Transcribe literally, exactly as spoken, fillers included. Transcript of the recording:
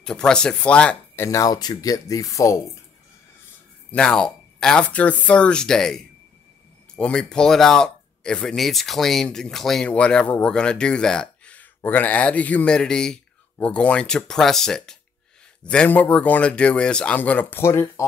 To press it flat, and now to get the fold. Now, after Thursday, when we pull it out, if it needs cleaned and cleaned, whatever, we're gonna do that. We're gonna add the humidity. We're going to press it. Then what we're gonna do is I'm gonna put it on.